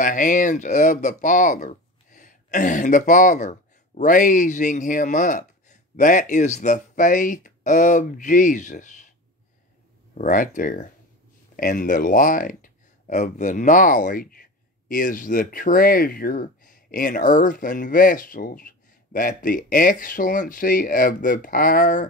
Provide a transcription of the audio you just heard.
Hands of the Father. The Father raising him up. That is the faith of Jesus. Right there. And the light of the knowledge is the treasure in earthen vessels, that the excellency of the power.